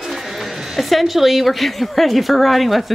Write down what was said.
Essentially, we're getting ready for riding lessons.